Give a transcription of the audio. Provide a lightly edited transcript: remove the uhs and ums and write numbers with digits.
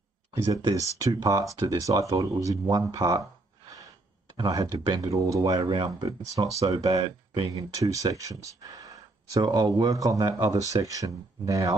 is that there's two parts to this. I thought it was in one part and I had to bend it all the way around, but it's not so bad being in two sections. So I'll work on that other section now.